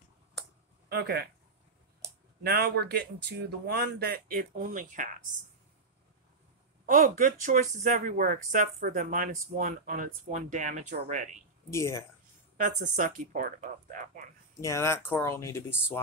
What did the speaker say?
Okay. Now we're getting to the one that it only has. Oh, good choices everywhere except for the -1 on its 1 damage already. Yeah. That's the sucky part about that one. Yeah, that coral need to be swapped.